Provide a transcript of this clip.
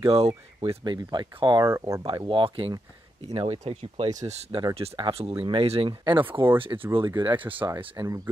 Go with maybe by car or by walking. You know, it takes you places that are just absolutely amazing. And of course, it's really good exercise and